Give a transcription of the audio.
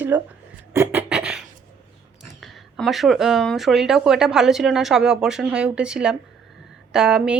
আমার শরীরটাও খুব একটা ভালো ছিল না, সবে অপারেশন হয়ে উঠেছিলাম। তা মেয়ে।